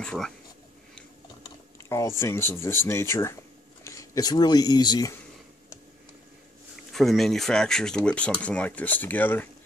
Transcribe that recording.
For all things of this nature. It's really easy for the manufacturers to whip something like this together.